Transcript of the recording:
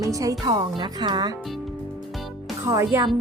ไม่ใช่ทองนะคะ ขอย้ำ